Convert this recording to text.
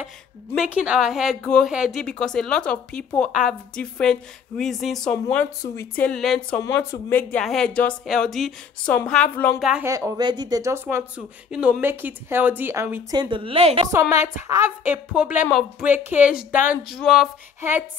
Making our hair grow healthy, because a lot of people have different reasons. Some want to retain length, some want to make their hair just healthy, some have longer hair already, they just want to, you know, make it healthy and retain the length. Some might have a problem of breakage, dandruff, hair.